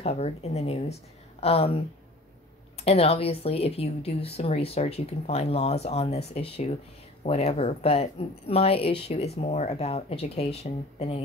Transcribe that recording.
Covered in the news. And then obviously, if you do some research, you can find laws on this issue, whatever. But my issue is more about education than anything.